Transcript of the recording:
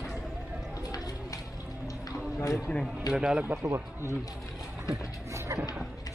Gayot sini, dala-dalag bato ba?